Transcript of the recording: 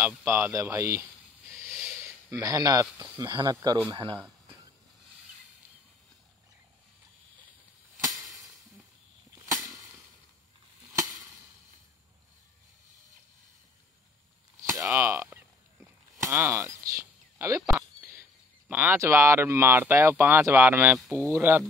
अब बात है भाई, मेहनत मेहनत करो मेहनत। 4 5, अबे 5 बार मारता है और 5 बार में पूरा।